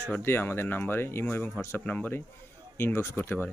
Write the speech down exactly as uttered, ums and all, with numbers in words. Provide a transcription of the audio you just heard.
দিয়ে আমাদের নাম্বারে, ইমো এবং হোয়াটসঅ্যাপ নাম্বারে ইনবক্স করতে পারেন।